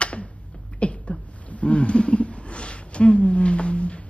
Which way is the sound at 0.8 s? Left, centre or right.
Left.